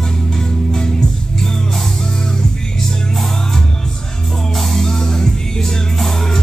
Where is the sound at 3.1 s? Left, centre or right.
Centre.